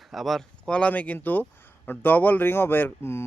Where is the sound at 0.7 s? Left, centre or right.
Centre.